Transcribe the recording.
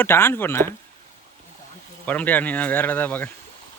Dance பண்ண போட முடியாது, நீ வேறு ஏதாவது பார்க்க.